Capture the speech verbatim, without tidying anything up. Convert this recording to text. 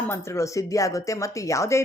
ಮಂತ್ರಗಳು ಸಿದ್ಧಿಯಾಗುತ್ತೆ ಮತ್ತು ಯಾವುದೇ.